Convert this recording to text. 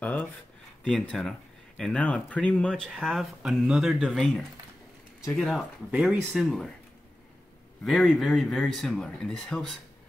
Of the antenna. And now I pretty much have another Devaner. Check it out. Very similar. Very, very, very similar. And this helps.